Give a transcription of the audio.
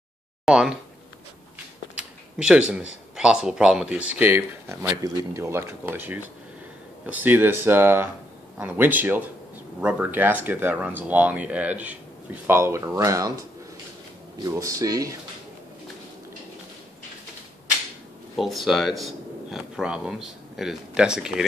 On, let me show you some possible problem with the Escape that might be leading to electrical issues. You'll see this on the windshield, rubber gasket that runs along the edge. If we follow it around, you will see both sides have problems. It is desiccating.